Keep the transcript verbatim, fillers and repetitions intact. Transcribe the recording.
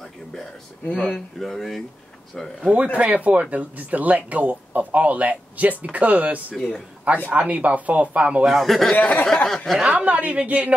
Like embarrassing. Mm-hmm. You know what I mean? So yeah. Well, we paying for it to, just to let go of, of all that, just because Yeah. I, I need about four or five more albums. Yeah. And I'm not even getting no.